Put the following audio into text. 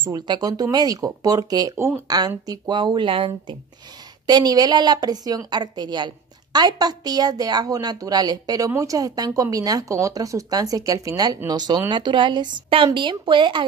Consulta con tu médico porque un anticoagulante. Te nivela la presión arterial. Hay pastillas de ajo naturales, pero muchas están combinadas con otras sustancias que al final no son naturales. También puede